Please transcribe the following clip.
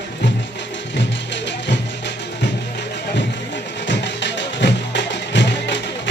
(no speech)